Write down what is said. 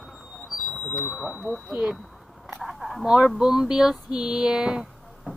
Bukid. More bumbills here.